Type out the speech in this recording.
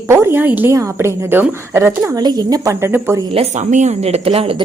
போறியா இல்லையா அப்படின்னதும் ரத்னாவால என்ன பண்றேன்னு புரியல. செமையா அந்த இடத்துல அழுது.